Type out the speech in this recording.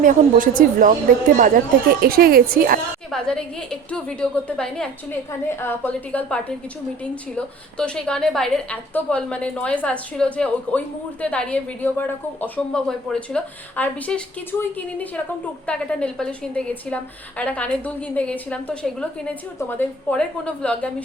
আমি এখন বসেছি ভ্লগ দেখতে, বাজার থেকে এসে গেছি। বাজারে গিয়ে একটু ভিডিও করতে পারিনি, অ্যাকচুয়ালি এখানে পলিটিক্যাল পার্টির কিছু মিটিং ছিল, তো সেই কারণে বাইরের এত মানে নয়েজ আসছিল যে ওই মুহূর্তে দাঁড়িয়ে ভিডিও করাটা খুব অসম্ভব হয়ে পড়েছিল। আর বিশেষ কিছুই কিনিনি সেরকম, টুকটাক একটা নেল পালিশ কিনতে গেছিলাম, একটা কানের দুল কিনতে গেছিলাম, তো সেগুলো কিনেছি। তোমাদের পরের কোনো ভ্লগে আমি।